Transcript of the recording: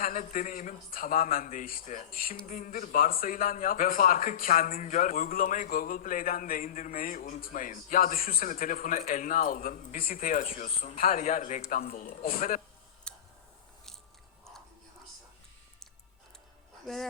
İnternet deneyimim tamamen değişti. Şimdi indir, varsayılan yap ve farkı kendin gör. Uygulamayı Google Play'den de indirmeyi unutmayın. Ya düşünsene, telefonu eline aldın, bir siteyi açıyorsun. Her yer reklam dolu. Opera Abim yanarsa Böyle.